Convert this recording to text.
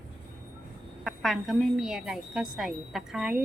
ผักปังก็ไม่มีอะไรก็ใส่ตะไคร้